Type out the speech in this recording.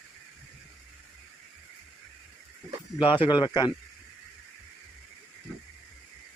ഗ്ലാസുകൾ വെക്കാൻ.